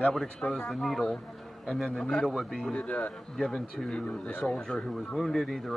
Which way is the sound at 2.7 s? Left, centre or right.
Left.